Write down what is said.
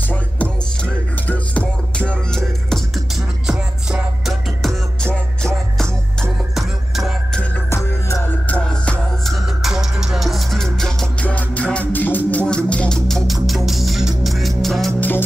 Tight, no slick, this for the Cadillac. Took it to the top, top, got the damn top, top. Two color flip flop, and the red lollipop. I was in the parking lot, but still got my guy cock. No money, motherfucker, don't you see the big dot? Don't.